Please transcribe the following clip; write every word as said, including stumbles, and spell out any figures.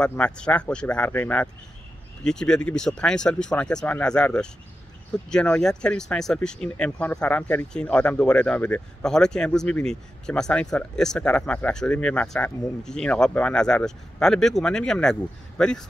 باید مطرح باشه به هر قیمت. یکی بیاد دیگه بیست و پنج سال پیش فلان کس به من نظر داشت، تو جنایت کردی بیست و پنج سال پیش این امکان رو فراهم کردی که این آدم دوباره ادامه بده و حالا که امروز می‌بینی که مثلا این فر... اسم طرف مطرح شده، میای مطرح می‌گی که این آقا به من نظر داشت. بله بگو، من نمی‌گم نگو، ولی.